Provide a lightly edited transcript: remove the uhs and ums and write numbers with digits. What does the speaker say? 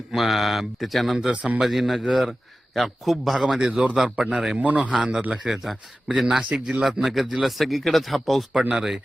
त्याच्यानंतर संभाजीनगर या खूप भागामध्ये जोरदार पडणार आहे. म्हणून हा अंदाज लक्षात घ्यायचा. म्हणजे नाशिक जिल्ह्यात, नगर जिल्ह्यात सगळीकडेच हा पाऊस पडणार आहे.